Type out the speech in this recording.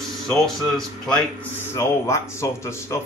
Saucers, plates, all that sort of stuff.